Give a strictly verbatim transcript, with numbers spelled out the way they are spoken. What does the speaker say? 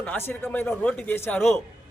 నాసిరకమైన road వేశారు.